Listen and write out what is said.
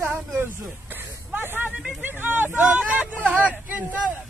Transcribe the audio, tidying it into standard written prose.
هم اؤزو. وطنیمیزین آزاده و من بو حاقیندا.